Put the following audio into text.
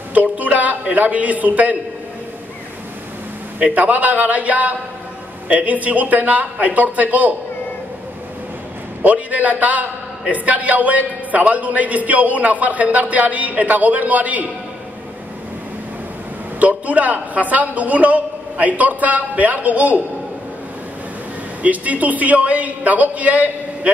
Tortura erabili zuten. Eta bada garaia egin zigutena aitortzeko. Hori dela eta eskari hauek zabaldu nahi dizkiogu nafar jendarteari eta gobernuari. Tortura jasan dugunok aitortza behar dugu. Instituzioei dagokie.